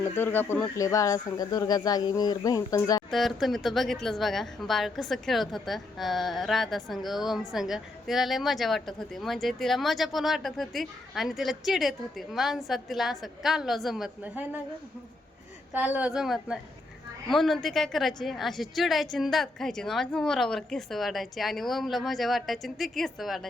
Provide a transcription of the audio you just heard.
दुर्गा पण उठले बाळासंग, दुर्गा जागी, मीर बहीण पण जागी. तर तुम्ही तर बघितलंच बघा बाळ कसं खेळत होतं राधा संग, ओम संग. तिला लय मजा वाटत होती, म्हणजे तिला मजा पण वाटत होती आणि तिला चिड येत होती. माणसात तिला असं कालवा जमत नाही, है ना ग, कालवा जमत नाही. म्हणून ती काय करायची, अशी चिडायची आणि दात खायची आणि अजून वरावर केस वाढायची आणि ओमला मजा वाटायची आणि ती केस वाढायची.